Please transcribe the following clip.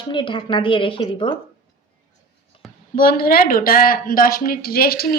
Minute ঢাকনা দিয়ে রেখে দিব। বন্ধুরা, ডোটা 10 মিনিট রেস্ট।